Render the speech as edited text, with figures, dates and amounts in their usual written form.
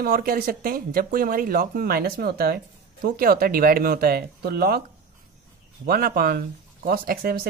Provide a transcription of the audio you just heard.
हम और क्या लिख सकते हैं, जब कोई हमारी लॉग में माइनस में होता है तो क्या होता है, डिवाइड में होता है। तो log 1 upon cos x से।